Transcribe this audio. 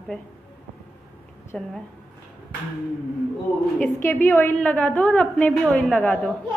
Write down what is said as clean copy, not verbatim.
पे किचन में। इसके भी ऑयल लगा दो और अपने भी ऑयल लगा दो।